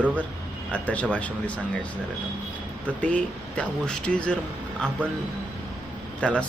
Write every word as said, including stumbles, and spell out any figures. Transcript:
बरोबर? आत्ताच्या भाषेमध्ये सांगायचं झालं तर तर ते त्या गोष्टी जर आपण त्याला.